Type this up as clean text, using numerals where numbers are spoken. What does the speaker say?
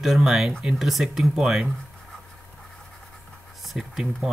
Determine intersecting point.